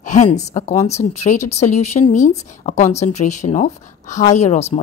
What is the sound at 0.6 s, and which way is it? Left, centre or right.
Speech, left.